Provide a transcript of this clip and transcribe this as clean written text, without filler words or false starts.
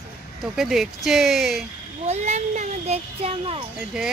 তোকে দেখছে। বললাম না, আমার দেখছে আমার।